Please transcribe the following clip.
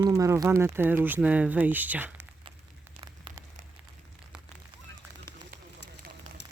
Numerowane te różne wejścia.